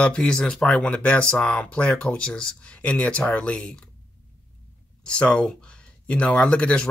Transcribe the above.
Peterson is probably one of the best player coaches in the entire league. So, you know, I look at this.